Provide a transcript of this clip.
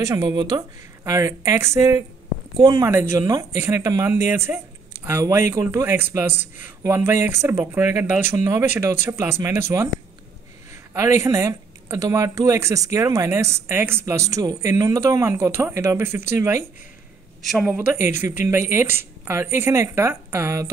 সম্ভবত। আর এক্সের কোন মানের জন্য এখানে একটা মান দিয়েছে, y equal to x plus 1 by এক্সের বক্ররেখার ঢাল শূন্য হবে, সেটা হচ্ছে ±1। আর এখানে তোমার 2x square minus x plus 2 এর ন্যূনতম মান কত? এটা হবে 15 বাই সম্ভবত 8, 15 বাই 8। আর এখানে একটা।